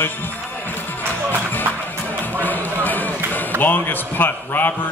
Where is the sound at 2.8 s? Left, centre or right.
Left.